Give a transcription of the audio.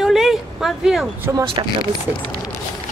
Olha aí, um avião. Deixa eu mostrar pra vocês.